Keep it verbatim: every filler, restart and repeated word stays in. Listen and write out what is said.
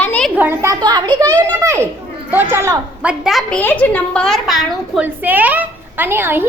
અને ગણતા તો આવડી ગયું ને ભાઈ? તો ચલો, બધા પેજ નંબર બાણું ખોલશે અને અહીં.